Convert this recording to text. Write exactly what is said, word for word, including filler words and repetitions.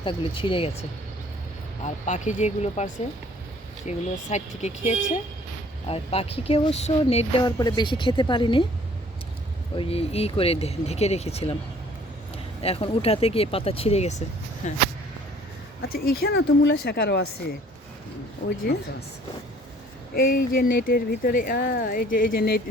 পাতাগুলো ছিঁড়ে গেছে। আর পাখি যেগুলো পারছে সেগুলো সাইড থেকে খেয়েছে। আর পাখিকে অবশ্য নেট দেওয়ার পরে বেশি খেতে পারিনি, ওই ই করে ঢেকে রেখেছিলাম। এখন উঠাতে গিয়ে পাতা ছিঁড়ে গেছে। হ্যাঁ, আচ্ছা, এখানেও তো মূলা শাক আরও আছে, ওই যে এই যে নেটের ভিতরে, এই যে এই যে নেট।